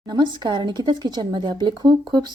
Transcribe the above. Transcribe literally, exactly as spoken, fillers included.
नमस्कार, निकिताज किचनमध्ये आपले खूप खूप.